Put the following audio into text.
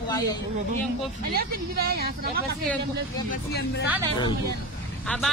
Very good.